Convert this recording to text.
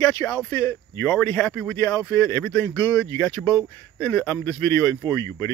Got your outfit, you're already happy with your outfit, everything's good, you got your boat, then this video isn't for you. But